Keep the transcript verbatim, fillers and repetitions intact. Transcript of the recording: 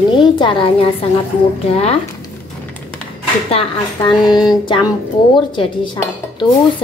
Ini caranya sangat mudah. Kita akan campur jadi satu.